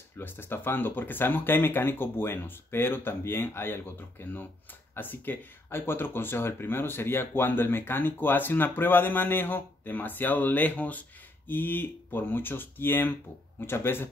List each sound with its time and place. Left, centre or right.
0.2 s speech: left